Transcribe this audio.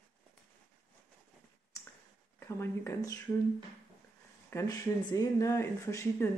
Kann man hier ganz schön sehen, ne? In verschiedenen